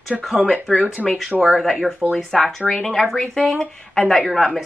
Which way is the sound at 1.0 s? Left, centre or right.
Right.